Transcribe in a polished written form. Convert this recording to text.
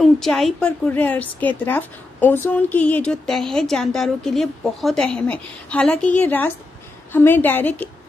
ऊंचाई पर कुर्रे अर्ज़ के तरफ ओजोन की ये जो तह है जानदारों के लिए बहुत अहम है। हालांकि ये रास्त हमें डायरेक्ट।